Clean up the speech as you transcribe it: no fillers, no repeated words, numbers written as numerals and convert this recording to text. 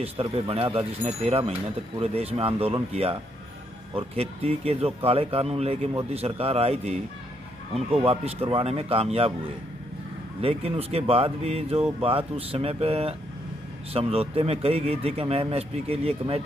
स्तर पे बना था, जिसने 13 महीने तक पूरे देश में आंदोलन किया और खेती के जो काले कानून लेके मोदी सरकार आई थी उनको वापस करवाने में कामयाब हुए। लेकिन उसके बाद भी जो बात उस समय पे समझौते में कही गई थी कि हम एमएसपी के लिए कमेटी।